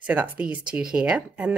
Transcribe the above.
So that's these two here. And